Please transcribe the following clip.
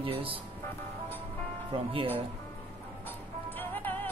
From here.